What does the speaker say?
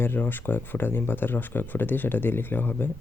রস কয়েক ফোঁটা, নিম পাতার রস কয়েক ফোঁটা দিয়ে সেটা দিয়ে লিখলেও হবে।